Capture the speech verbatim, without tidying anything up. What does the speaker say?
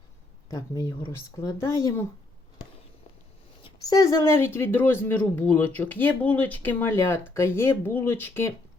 Так, ми його розкладаємо. Все залежить від розміру булочок. Є булочки малятка, є булочки.